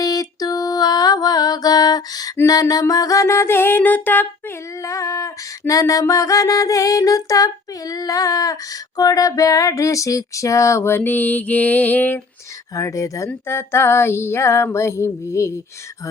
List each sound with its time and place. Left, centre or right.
0.0 s mantra: left
2.5 s female singing: left
4.8 s a sound: left
12.7 s female singing: left